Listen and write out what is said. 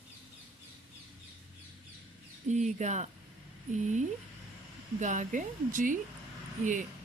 ಈಗ, ಈ ಗಾಗೆ G A.